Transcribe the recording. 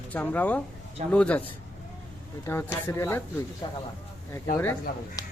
চামড়াও loose আছে। এটা হচ্ছে সিরিয়ালের 2, একেবারে।